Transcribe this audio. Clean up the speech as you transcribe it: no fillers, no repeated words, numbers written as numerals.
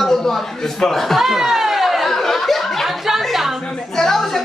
N'est-ce pas? C'est là où j'ai